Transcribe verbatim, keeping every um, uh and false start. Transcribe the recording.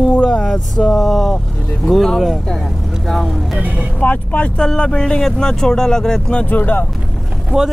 पूरा ऐसा घूर रहा है। पाँच पाँच तल्ला बिल्डिंग इतना छोटा लग रहा है, इतना छोटा। वो।